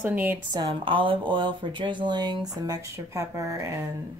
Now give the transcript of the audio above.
Also need some olive oil for drizzling, some extra pepper, and